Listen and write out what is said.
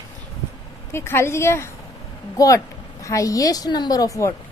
કે ખાલી જગ્યા got highest number of vote.